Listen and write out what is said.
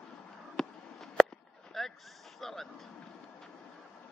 Excellent.